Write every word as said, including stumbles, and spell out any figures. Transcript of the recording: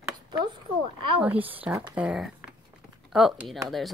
Supposed to go out. Oh, he's stuck there. Oh, you know, there's